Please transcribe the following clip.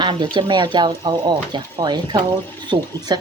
เดี๋ยวเจ๊แมวจะเอาออกจ้ะปล่อยให้เขาสุกอีกสัก